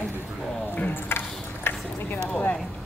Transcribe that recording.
Let me get out of the way.